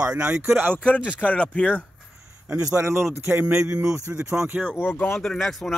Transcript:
All right, now I could have just cut it up here and just let a little decay maybe move through the trunk here, or go on to the next one.